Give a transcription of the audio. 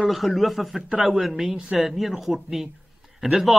Hulle geloof en vertroue in mense, nie in God nie. En dit waar.